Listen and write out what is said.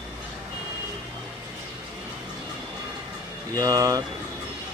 यार।